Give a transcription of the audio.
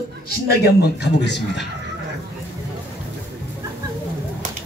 신나게 한번 가보겠습니다.